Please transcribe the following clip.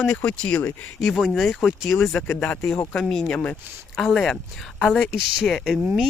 Вони хотіли? І вони хотіли закидати його каміннями. Але іще мій.